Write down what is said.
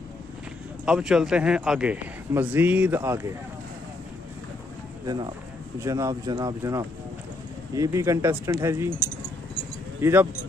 अब चलते हैं आगे, मज़ीद आगे। जनाब जनाब जनाब जनाब, ये भी कंटेस्टेंट है जी। ये जब